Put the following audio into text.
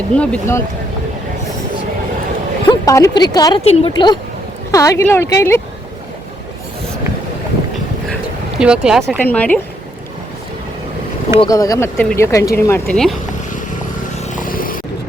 ಬಿದ್ನೋ ಬಿದ್ನೋ ಅಂತ. ಪಾನಿಪುರಿ ಖಾರ ತಿನ್ಬಿಟ್ಲು, ಆಗಿಲ್ಲ ಅವಳ ಕೈಲಿ. ಇವಾಗ ಕ್ಲಾಸ್ ಅಟೆಂಡ್ ಮಾಡಿ ಹೋಗೋವಾಗ ಮತ್ತೆ ವಿಡಿಯೋ ಕಂಟಿನ್ಯೂ ಮಾಡ್ತೀನಿ.